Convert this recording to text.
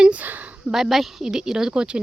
Bye bye. ఇది ఈరోజు coaching.